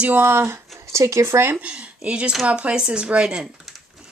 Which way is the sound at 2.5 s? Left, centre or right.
Right.